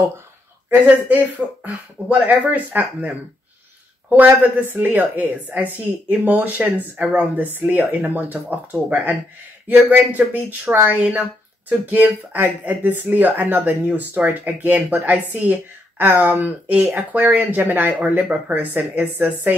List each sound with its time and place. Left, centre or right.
0.8 s speech: centre
4.1 s speech: centre